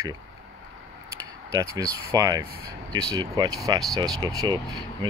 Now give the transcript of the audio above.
That means 5. This is a quite fast telescope. So.